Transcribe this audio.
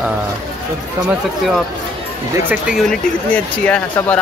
तो समझ सकते हो आप। देख सकते हैं यूनिटी कितनी अच्छी है, सब।